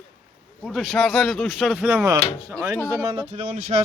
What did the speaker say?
Burada şarj aleti uçları falan var arkadaşlar. Aynı zamanda telefonu şarj